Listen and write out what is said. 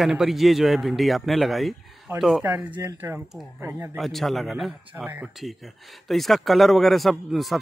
कहने पर ये जो है भिंडी आपने लगाई और तो इसका रिजल्ट हमको बढ़िया अच्छा लगा ना आपको? ठीक है। तो इसका कलर वगैरह सब।